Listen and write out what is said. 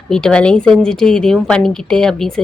வீட்டு வேலையும் செஞ்சுட்டு இதையும் பண்ணிக்கிட்டு அப்படின்னு.